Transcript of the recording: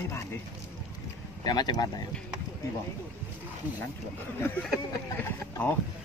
บ้านดิ แต่มาจากวัดไหน นี่บอก นี่หลังสวน เอา